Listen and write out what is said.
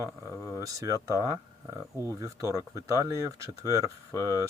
Свята у вівторок в Італії, в четвер в